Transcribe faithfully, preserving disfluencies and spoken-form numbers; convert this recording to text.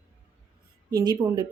இஞ்சி பூண்டு.